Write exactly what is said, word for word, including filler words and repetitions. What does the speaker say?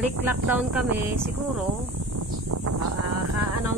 Balik lockdown kami, siguro, uh, uh,